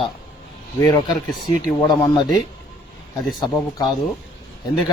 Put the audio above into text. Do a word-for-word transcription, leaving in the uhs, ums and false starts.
వేరొకరికి సీట్ ఇవ్వడం అన్నది అది సబబు కాదు. ఎందుకంటే.